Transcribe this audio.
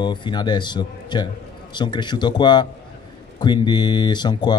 Fino adesso, cioè, sono cresciuto qua, quindi sono qua.